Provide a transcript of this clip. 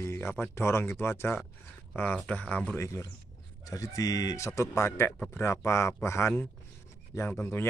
Apa dorong gitu aja udah ambruk iki, Lur. Jadi disetut pakai beberapa bahan yang tentunya.